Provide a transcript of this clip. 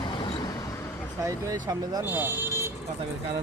Side হয়ে সামনে যান। হ্যাঁ, কথা কারণ।